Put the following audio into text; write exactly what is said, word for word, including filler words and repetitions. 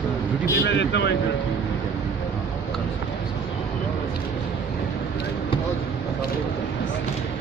ये मैं देता हूँ एक मिनट।